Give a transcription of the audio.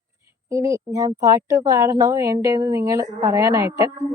ഇനി ഞാൻ പാട്ട് പാടണോ വേണ്ടേന്ന് നിങ്ങൾ പറയാനായിട്ട്.